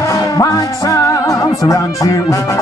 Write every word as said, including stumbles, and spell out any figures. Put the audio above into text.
My charms around you.